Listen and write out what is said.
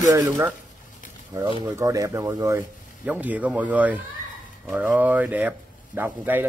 Ghê luôn đó. Trời ơi mọi người coi đẹp nè mọi người, giống thiệt không mọi người. Trời ơi đẹp, đọc cây.